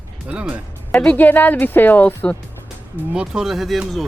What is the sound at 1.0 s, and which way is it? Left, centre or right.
Speech, left.